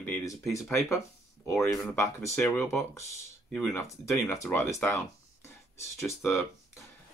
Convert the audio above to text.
You need is a piece of paper or even the back of a cereal box. You don't even have to write this down. This is just the